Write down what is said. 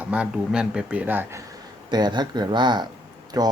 มารถดูแม่นเป๊ะๆได้ แต่ถ้าเกิดว่าจอ